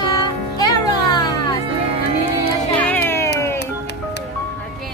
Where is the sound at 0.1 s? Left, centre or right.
Centre.